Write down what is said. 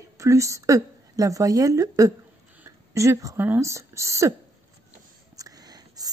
Plus E, la voyelle E. Je prononce ce.